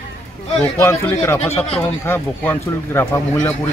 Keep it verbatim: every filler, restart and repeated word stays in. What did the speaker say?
বকো আঞ্চলিক ৰাভা ছাত্ৰ সন্থা, বকো আঞ্চলিক ৰাভা মহিলা।